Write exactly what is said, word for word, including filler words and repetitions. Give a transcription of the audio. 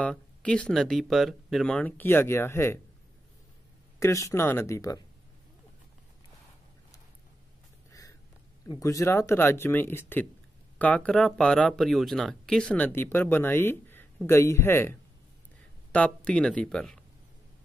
किस नदी पर निर्माण किया गया है? कृष्णा नदी पर। गुजरात राज्य में स्थित काकरापारा परियोजना किस नदी पर बनाई गई है? ताप्ती नदी पर।